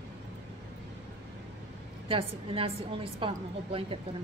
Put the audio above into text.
That's the only spot in the whole blanket that I'm